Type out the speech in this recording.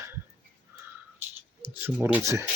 В цьому році.